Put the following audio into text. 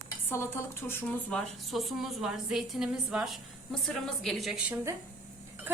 Salatalık turşumuz var, sosumuz var, zeytinimiz var, mısırımız gelecek şimdi.